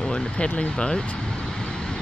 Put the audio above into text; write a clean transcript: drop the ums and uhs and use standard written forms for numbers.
Or in a paddling boat.